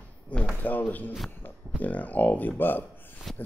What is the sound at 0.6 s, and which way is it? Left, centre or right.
Speech, left.